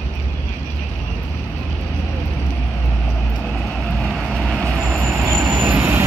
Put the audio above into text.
(no speech)